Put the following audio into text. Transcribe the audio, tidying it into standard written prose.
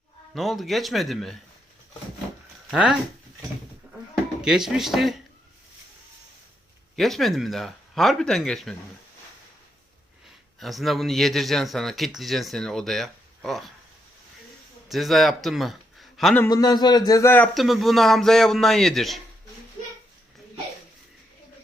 Ne oldu, geçmedi mi? Ha? Geçmişti. Geçmedi mi daha? Harbiden geçmedi mi? Aslında bunu yedireceksin sana, kitleyeceksin seni odaya. Oh. Ceza yaptın mı? Hanım, bundan sonra ceza yaptı mı buna Hamza'ya bundan yedir.